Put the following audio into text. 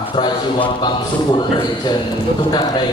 ไตรจีวรบังสุกุลเรียนเชิญทุกท่านได้